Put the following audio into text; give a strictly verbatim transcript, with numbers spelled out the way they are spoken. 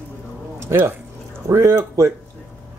Yeah, real quick.